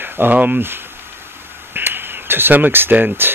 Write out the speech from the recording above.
To some extent,